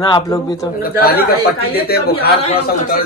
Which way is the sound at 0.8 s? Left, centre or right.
Left.